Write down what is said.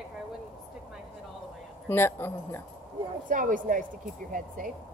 I wouldn't stick my head all the way under. No, no. Yeah, it's always nice to keep your head safe.